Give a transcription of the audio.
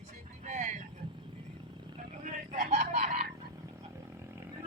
Sentimento.